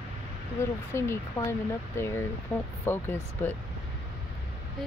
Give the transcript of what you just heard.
Little thingy climbing up there. It won't focus, but it